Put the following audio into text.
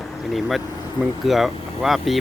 มื้อนี้มาเมืองเกลือวาปี